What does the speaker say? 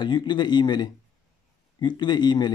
Yüklü ve ivmeli. Yüklü ve ivmeli.